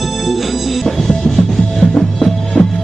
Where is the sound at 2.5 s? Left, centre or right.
Left.